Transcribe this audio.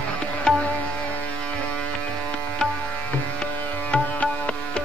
(no speech)